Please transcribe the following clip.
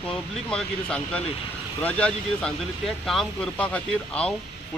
Public म्हाका कितें सांगताली, प्रजा जी कितें सांगतली तें काम करपा खातीर हांव.